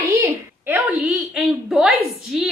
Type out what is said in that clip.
Aí, eu li em 2 dias.